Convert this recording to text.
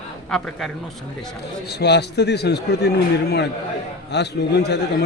આ પ્રકારનો સંદેશ આપશે. સ્વાસ્થ્યથી સંસ્કૃતિનું નિર્માણ, આ સ્લોગન સાથે તમારે.